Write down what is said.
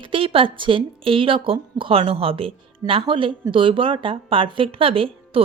দেখতেই পাচ্ছেন এই রকম ঘন হবে, না হলে দই বড়াটা পারফেক্টভাবে।